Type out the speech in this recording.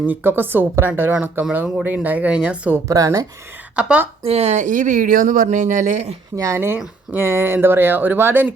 കഞ്ഞിക്കൊക്കെ സൂപ്പറാണ് കേട്ടോ. ഒരു ഉണക്കമുളകും കൂടി ഉണ്ടായി കഴിഞ്ഞാൽ സൂപ്പറാണ്. അപ്പോൾ ഈ വീഡിയോ എന്ന് പറഞ്ഞു കഴിഞ്ഞാൽ ഞാൻ എന്താ പറയുക, ഒരുപാട്.